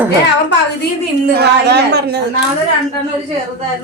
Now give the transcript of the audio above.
അവൻ പകുതി തിന്ന്. ഒന്നാമത് രണ്ടെണ്ണം ഒരു ചെറുതായിരുന്നു.